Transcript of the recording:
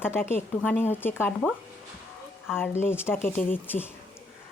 মাথাটাকে একটুখানি হচ্ছে কাটবো আর লেজটা কেটে দিচ্ছি।